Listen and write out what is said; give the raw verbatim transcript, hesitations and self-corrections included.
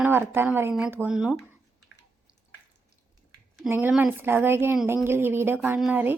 വർത്തമാനം പറയുന്നതെന്ന് തോന്നുന്നു. എന്തെങ്കിലും മനസ്സിലാകുകയുണ്ടെങ്കിൽ ഈ വീഡിയോ കാണുന്നവർ.